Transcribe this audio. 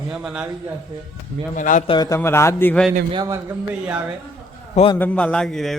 મહેમાન આવી ગયા છે. મહેમાન આવતા હોય તમારા હાર્દિકભાઈ ને મહેમાન ગમે એ આવે, ફોન રમવા લાગી રહે.